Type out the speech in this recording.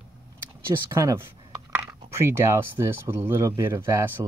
Just kind of pre-douse this with a little bit of Vaseline.